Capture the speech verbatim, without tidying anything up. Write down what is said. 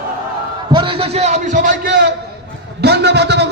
পরিশেষে আমি সবাইকে ধন্যবাদ এবং।